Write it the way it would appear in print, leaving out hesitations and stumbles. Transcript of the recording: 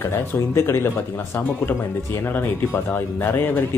கடை. ஸோ இந்த கடையில் பார்த்தீங்கன்னா செம கூட்டமாக இருந்துச்சு. என்னடா எட்டி பார்த்தா நிறைய வெரைட்டி.